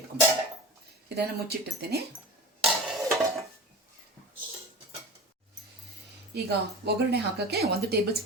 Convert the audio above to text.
ಇದನ್ನು ಮುಚ್ಚಿಟ್ಟಿರ್ತೀನಿ. ಈಗ ಒಗ್ಗರಣೆ ಹಾಕೋಕ್ಕೆ 1 ಟೇಬಲ್.